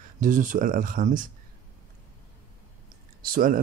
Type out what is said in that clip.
دوزو السؤال الخامس. السؤال.